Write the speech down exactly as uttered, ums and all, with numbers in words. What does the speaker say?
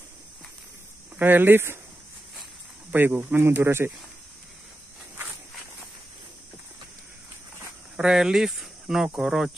Relief apa iku? Men mundur sik. Relief Nagaraja.